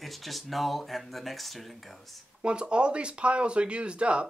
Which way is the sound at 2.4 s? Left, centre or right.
Right.